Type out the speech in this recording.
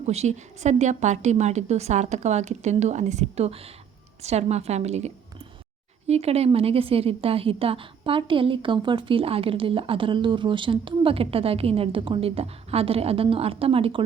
ಖುಷಿ. ಸದ್ಯ ಪಾರ್ಟಿ ಮಾಡಿದ್ದು ಸಾರ್ಥಕವಾಗಿತ್ತೆಂದು ಅನಿಸಿತ್ತು ಶರ್ಮಾ ಫ್ಯಾಮಿಲಿಗೆ. ಈ ಕಡೆ ಮನೆಗೆ ಸೇರಿದ್ದ ಹಿತ ಪಾರ್ಟಿಯಲ್ಲಿ ಕಂಫರ್ಟ್ ಫೀಲ್ ಆಗಿರಲಿಲ್ಲ. ಅದರಲ್ಲೂ ರೋಷನ್ ತುಂಬ ಕೆಟ್ಟದಾಗಿ ನಡೆದುಕೊಂಡಿದ್ದ. ಆದರೆ ಅದನ್ನು ಅರ್ಥ ಮಾಡಿಕೊಳ್ಳುವ.